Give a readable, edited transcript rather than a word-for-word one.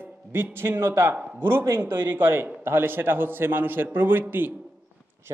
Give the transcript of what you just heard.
বিচ্ছিন্নতা, গ্রুপিং তৈরি করে, তাহলে সেটা হচ্ছে মানুষের প্রবৃত্তি।